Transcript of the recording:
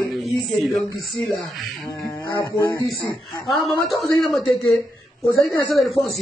Ige Ndongisila abongisi. Ah, mama, ntango ozali na Matete, ozali na Saint Alphonse.